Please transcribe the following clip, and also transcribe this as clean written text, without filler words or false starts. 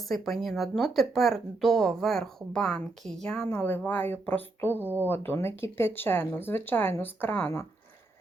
Засипані на дно. Тепер до верху банки я наливаю просту воду, не кип'ячену, звичайно, з крана.